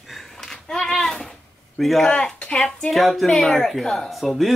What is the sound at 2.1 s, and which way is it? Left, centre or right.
Speech, centre.